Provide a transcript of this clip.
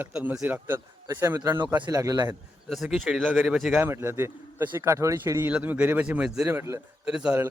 लागतात, म्हशी लागतात, तशा मित्रांनो काशी लागलेल्या आहेत. जसं की शेळीला गरिबाची गाय म्हटलं जाते, तशी काठेवाडी शेळी हिला तुम्ही गरिबाची म्हैस जरी म्हटलं तरी चालेल.